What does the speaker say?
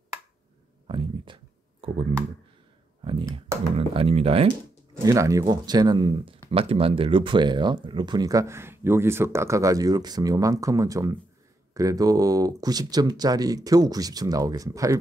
아닙니다. 그건 아니에요. 이거는 아닙니다. 이건 아니고 쟤는 맞긴 맞는데 러프예요. 러프니까 여기서 깎아가지고 이렇게 쓰면 요만큼은 좀 그래도 90점짜리 겨우 90점 나오겠습니다.